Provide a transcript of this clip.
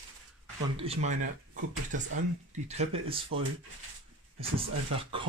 Und ich meine, guckt euch das an, die Treppe ist voll. Es ist einfach